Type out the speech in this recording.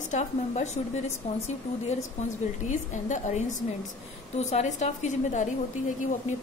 Staff member should be responsive to their responsibilities and the arrangements. तो सारे staff की जिम्मेदारी होती है कि वो अपनी